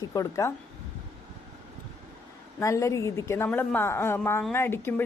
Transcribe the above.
കൊടുക്കാം. നല്ല രീതിക്ക് നമ്മൾ മാങ്ങ അടിക്കുമ്പോഴത്തേക്ക്.